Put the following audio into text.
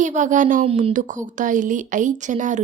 ಇವಾಗ ನಾವು ಮುಂದಕ್ಕೆ ಹೋಗ್ತಾ ಇಲ್ಲಿ 5 ಜನ.